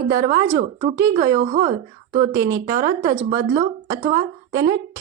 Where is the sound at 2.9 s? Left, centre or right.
Centre.